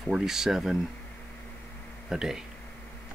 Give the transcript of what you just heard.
47 a day.